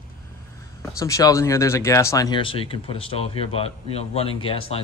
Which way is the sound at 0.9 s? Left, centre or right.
Centre.